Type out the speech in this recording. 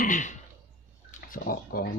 ស្អកក។